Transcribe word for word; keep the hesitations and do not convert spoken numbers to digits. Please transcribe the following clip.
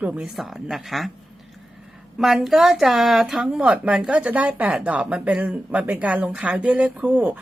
ครูมีสอนนะคะ มันก็จะทั้งหมดมันก็จะได้ แปด ดอกมันเป็นมันเป็นการลงท้ายด้วยเลขคู่